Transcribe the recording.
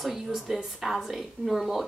Also use this as a normal